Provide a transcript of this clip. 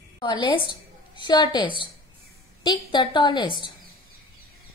Tallest, shortest. Tick the tallest.